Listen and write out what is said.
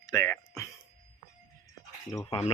แตก ดูความ